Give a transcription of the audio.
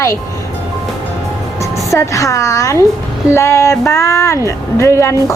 สถานแลบ้านเรือน